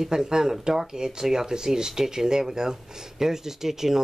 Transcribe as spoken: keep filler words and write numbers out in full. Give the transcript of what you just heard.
If I can find a dark edge so y'all can see the stitching. There we go. There's the stitching on.